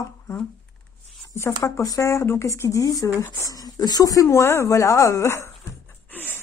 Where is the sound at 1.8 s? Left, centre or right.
Left.